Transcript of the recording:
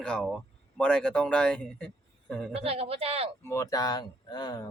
เขา บ่ได้ก็ต้องได้ บ่ซั้นก็บ่จ้าง บ่จ้าง เออ